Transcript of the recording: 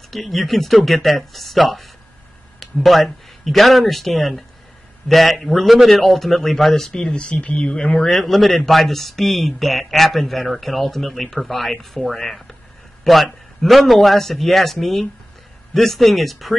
You can still get that stuff. But you got to understand that we're limited ultimately by the speed of the CPU, and we're limited by the speed that AppInventor can ultimately provide for an app. But nonetheless, if you ask me, this thing is